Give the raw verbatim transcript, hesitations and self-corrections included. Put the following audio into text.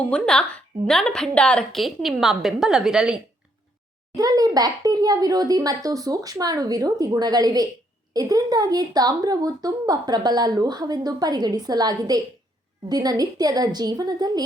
ಮುನ್ನ ಜ್ಞಾನ ಭಂಡಾರಕ್ಕೆ ನಿಮ್ಮ ಬೆಂಬಲವಿರಲಿ. ಇದರಲ್ಲಿ ಬ್ಯಾಕ್ಟೀರಿಯಾ ವಿರೋಧಿ ಮತ್ತು ಸೂಕ್ಷ್ಮಾಣು ವಿರೋಧಿ ಗುಣಗಳಿವೆ. ಇದರಿಂದಾಗಿ ತಾಮ್ರವು ತುಂಬ ಪ್ರಬಲ ಲೋಹವೆಂದು ಪರಿಗಣಿಸಲಾಗಿದೆ. ದಿನನಿತ್ಯದ ಜೀವನದಲ್ಲಿ.